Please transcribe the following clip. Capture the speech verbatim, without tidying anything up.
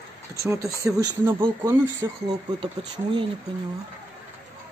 Почему-то все вышли на балкон и все хлопают. А почему, я не поняла.